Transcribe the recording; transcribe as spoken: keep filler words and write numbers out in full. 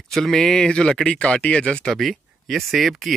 Actual में जो लकड़ी काटी है जस्ट अभी, ये सेब की।